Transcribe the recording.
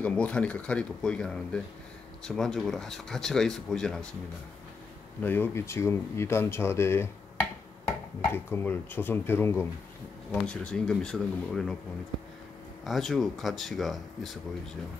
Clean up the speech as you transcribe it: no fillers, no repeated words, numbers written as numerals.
못하니까 칼이 돋보이긴 하는데 전반적으로 아주 가치가 있어 보이진 않습니다. 여기 지금 2단 좌대에 이렇게 금을 조선 별운금 왕실에서 임금이 쓰던 금을 올려놓고 보니까 아주 가치가 있어 보이죠.